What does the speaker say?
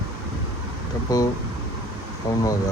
Tapu Bhavnagar.